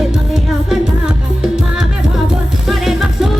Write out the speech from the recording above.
บังเอวกันมากันมาแม่พ่อคนมาเด่นบักสู